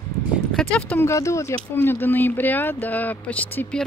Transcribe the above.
Хотя в том году, вот я помню, до ноября, до почти 1